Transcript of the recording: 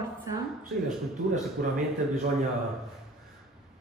Sì, la scultura sicuramente bisogna.